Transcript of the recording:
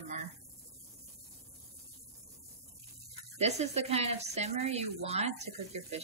This is the kind of simmer you want to cook your fish.